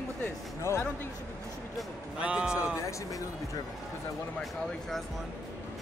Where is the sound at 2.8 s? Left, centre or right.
Left.